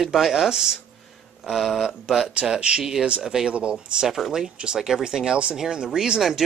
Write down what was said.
By us, but she is available separately, just like everything else in here. And the reason I'm